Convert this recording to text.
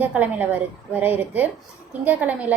திங்கக்கிழமையில வர இருக்குது. திங்கக்கிழமையில.